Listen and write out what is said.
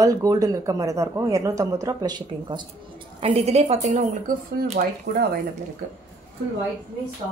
கோல்டில் இருக்க மாதிரி தான் இருக்கும். 250 ரூபா plus shipping cost. And இதிலே பார்த்தீங்கன்னா உங்களுக்கு ஃபுல் ஒயிட் கூட அவைலபிள் இருக்குது. Full ஒயிட்மே stock.